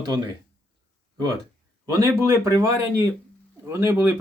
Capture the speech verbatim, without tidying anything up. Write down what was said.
Вони. От. Вони були приварені, вони були.